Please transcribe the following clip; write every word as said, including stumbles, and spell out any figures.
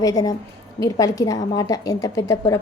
ఆవేదన. మీరు పలికిన ఆ మాట ఎంత పెద్ద పొరపాటు.